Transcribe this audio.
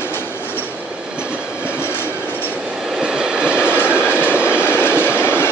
(no speech)